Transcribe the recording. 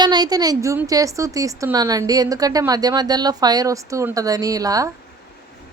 అయితే నేను జూమ్ చేస్తూ తీస్తున్నానండి, ఎందుకంటే మధ్య మధ్యలో ఫైర్ వస్తూ ఉంటుందని ఇలా.